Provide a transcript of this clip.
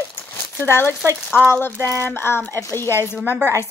So that looks like all of them. If you guys remember, I